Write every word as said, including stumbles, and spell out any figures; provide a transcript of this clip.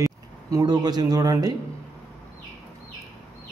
మూడో క్వశ్చన్ చూడండి.